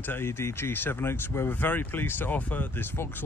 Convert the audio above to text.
To ADG Sevenoaks, where we're very pleased to offer this Vauxhall.